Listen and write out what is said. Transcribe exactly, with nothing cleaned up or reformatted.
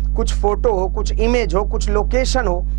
कुछ फोटो हो, कुछ इमेज हो, कुछ लोकेशन हो।